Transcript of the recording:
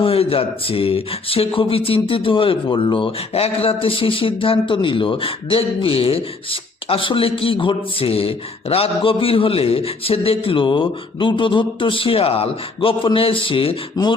হয়ে যাচ্ছে। সে খুবই চিন্তিত হয়ে পড়ল। এক রাতে সে সিদ্ধান্ত নিল, দেখবে আসলে কি ঘটছে। রাত গভীর হলে সে দেখল দুটো ধূর্ত শিয়াল গোপনে এসে।